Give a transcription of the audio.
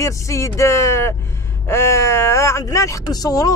السيد عندنا الحق نصوروا.